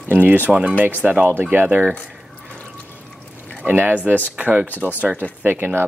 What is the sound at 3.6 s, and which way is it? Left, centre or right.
Speech, right.